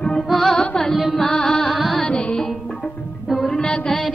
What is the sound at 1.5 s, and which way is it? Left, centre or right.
Carnatic music, centre.